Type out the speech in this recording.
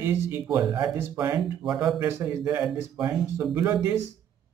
Is equal at this point, whatever pressure is there at this point. So below this